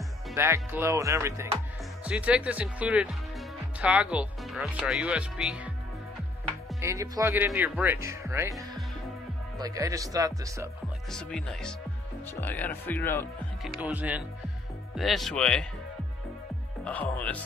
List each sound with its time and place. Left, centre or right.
0.3 s speech: centre
6.8 s speech: centre
11.1 s speech: centre
13.7 s speech: centre
16.8 s speech: centre